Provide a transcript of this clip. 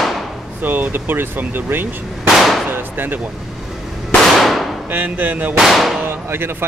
So the bullet is from the range, it's a standard one. And then I cannot find.